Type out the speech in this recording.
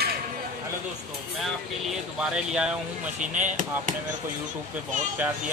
Hello दोस्तों, मैं आपके लिए दोबारा ले आया हूँ मशीनें। आपने मेरे को यूट्यूब पे बहुत प्यार दिया।